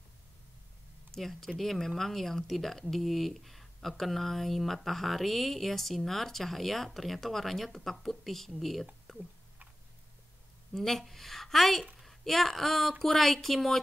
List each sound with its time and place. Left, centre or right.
1.1 s speech: centre
10.7 s speech: centre